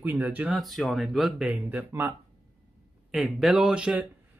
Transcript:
Quinta generazione dual band, ma è veloce.